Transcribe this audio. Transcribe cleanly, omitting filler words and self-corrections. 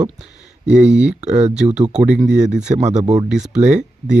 এই যেহেতু কোডিং দিয়ে দিচ্ছে, মাদারবোর্ড ডিসপ্লে দিয়ে।